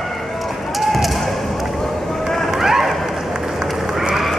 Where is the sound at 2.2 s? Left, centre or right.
Centre.